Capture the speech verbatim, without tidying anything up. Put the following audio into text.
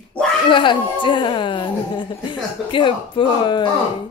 Well done. Good boy.